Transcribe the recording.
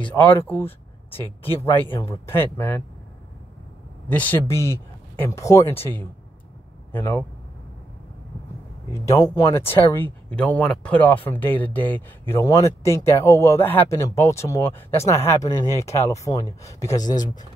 Articles to get right and repent, man. This should be important to you, you know. You don't want to tarry. You don't want to put off from day to day. You don't want to think that, oh, well, that happened in Baltimore. That's not happening here in California. Because there's